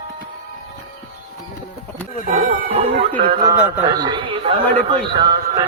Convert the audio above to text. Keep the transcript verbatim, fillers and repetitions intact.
ಪೋಯ್.